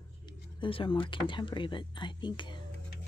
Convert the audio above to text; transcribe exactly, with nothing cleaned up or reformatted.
Those are more contemporary, but I think.